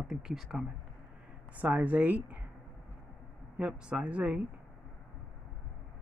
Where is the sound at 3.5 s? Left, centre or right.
Centre.